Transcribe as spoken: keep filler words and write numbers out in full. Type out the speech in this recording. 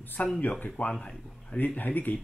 新約嘅關係喎，喺呢喺呢幾。